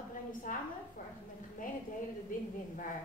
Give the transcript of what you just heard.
Breng je samen met een gemene delen de win-win waar.